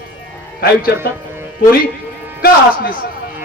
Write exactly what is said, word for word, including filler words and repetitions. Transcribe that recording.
काय विचारतात? पोरी, का हसलीस?